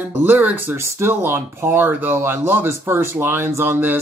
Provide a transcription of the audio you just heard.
The lyrics are still on par though. I love his first lines on this.